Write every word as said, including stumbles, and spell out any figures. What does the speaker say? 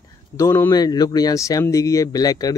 दोनों में look design same दी गई है, ब्लैक कलर।